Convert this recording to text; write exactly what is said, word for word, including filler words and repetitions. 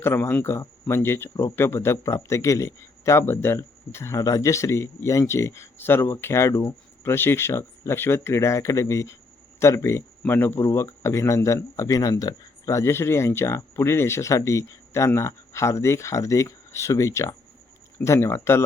क्रमांक म्हणजेच रौप्य पदक प्राप्त केले. त्याबद्दल राजश्री यांचे सर्व खेळाडू, प्रशिक्षक, लक्षवेध क्रीडा अकॅडमीतर्फे मनपूर्वक अभिनंदन, अभिनंदन. राजश्री यांच्या पुढील यशासाठी त्यांना हार्दिक हार्दिक शुभेच्छा. धन्यवाद. तर.